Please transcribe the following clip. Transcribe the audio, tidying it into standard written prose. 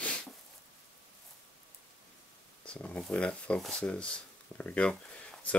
So hopefully that focuses. There we go. So